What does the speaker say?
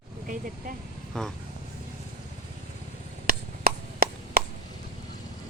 கை தட்ட. ஆ.